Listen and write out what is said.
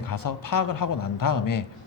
가서 파악을 하고 난 다음에.